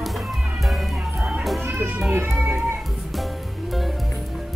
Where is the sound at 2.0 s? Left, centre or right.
Right.